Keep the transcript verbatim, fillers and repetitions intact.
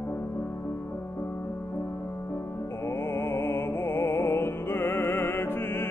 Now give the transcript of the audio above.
Avant.